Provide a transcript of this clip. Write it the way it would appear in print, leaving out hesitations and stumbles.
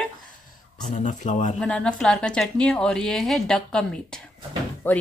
Banana flower. Banana flower का चटनी और ये है डक का मीट। और।